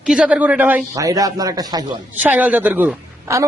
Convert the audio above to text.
কি জাতের গরু এটা ভাই? ভাই, এটা আপনার একটা শাহিওয়াল। শাহিওয়াল জাতের গরু।